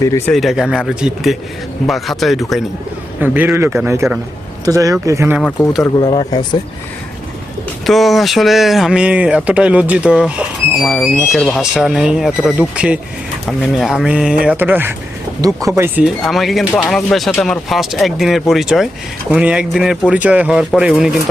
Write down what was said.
বের হয়েছে, এটাকে আমি আরও জিততে বা খাঁচায় ঢুকাইনি, বের হইলো কেন এই কারণে। তো যাই হোক, এখানে আমার কবুতরগুলো রাখা আছে। তো আসলে আমি এতটাই লজ্জিত, আমার মুখের ভাষা নেই, এতটা দুঃখী আমি এতটা দুঃখ পাইছি। আমাকে কিন্তু আনাস ভাইয়ের সাথে আমার ফার্স্ট একদিনের পরিচয়, উনি একদিনের পরিচয় হওয়ার পরে উনি কিন্তু।